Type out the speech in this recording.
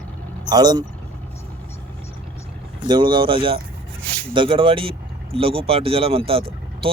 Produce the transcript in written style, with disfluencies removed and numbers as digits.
आळंद, देऊळगाव राजा, दगडवाडी लघुपाठ ज्याला म्हणतात तो.